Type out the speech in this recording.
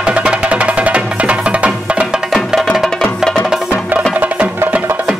(no speech)